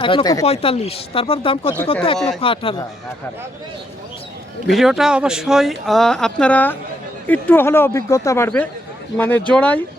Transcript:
1,45,000। তারপর দাম কত কত? 1,18,000। ভিডিওটা অবশ্যই আপনারা একটু হলেও অভিজ্ঞতা বাড়বে, মানে জোড়াই।